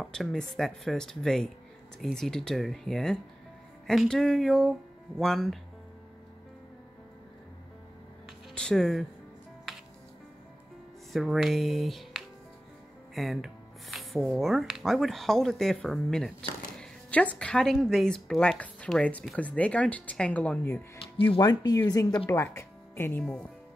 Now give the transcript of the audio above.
To miss that first V. It's easy to do, yeah? And do your 1, 2, 3, and 4. I would hold it there for a minute. Just cutting these black threads because they're going to tangle on you. You won't be using the black anymore.